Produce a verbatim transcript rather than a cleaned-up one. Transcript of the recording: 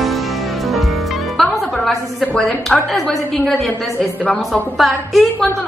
Vamos a probar si sí se puede. Ahorita les voy a decir qué ingredientes este, vamos a ocupar y cuánto nos